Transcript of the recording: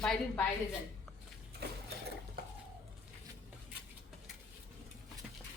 বাইরের বাইরে যাই।